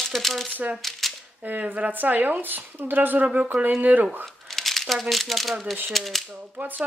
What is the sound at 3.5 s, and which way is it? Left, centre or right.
Speech, right.